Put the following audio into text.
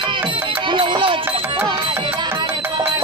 உள்ள உள்ள வச்சுக்க.